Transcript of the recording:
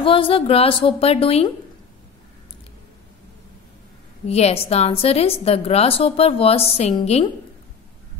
Was the grasshopper doing? Yes, the answer is the grasshopper was singing.